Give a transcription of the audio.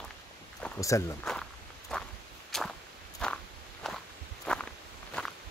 وسلم.